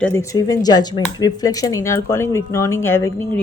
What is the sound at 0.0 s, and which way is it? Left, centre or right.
Speech, centre.